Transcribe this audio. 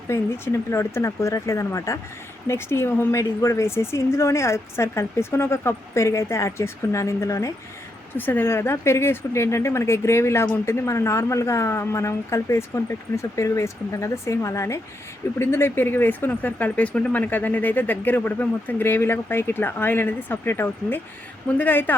అయిపోయింది. చిన్నపిల్లవాడితో నాకు కుదరట్లేదు అనమాట. నెక్స్ట్ ఈ హోమ్ మేడ్ ఇది కూడా వేసేసి ఇందులోనే ఒకసారి కలిపేసుకొని ఒక కప్ పెరుగు అయితే యాడ్ చేసుకున్నాను ఇందులోనే. చూసారు కదా, పెరుగు వేసుకుంటే ఏంటంటే మనకి గ్రేవీ లాగా ఉంటుంది. మనం నార్మల్గా మనం కలిపేసుకొని పెట్టుకునే పెరుగు వేసుకుంటాం కదా, సేమ్ అలానే. ఇప్పుడు ఇందులో పెరుగు వేసుకొని ఒకసారి కలిపేసుకుంటే మనకి అది అనేది అయితే దగ్గర పడిపోయి మొత్తం గ్రేవీ లాగా పైకి ఇట్లా ఆయిల్ అనేది సపరేట్ అవుతుంది. ముందుగా అయితే.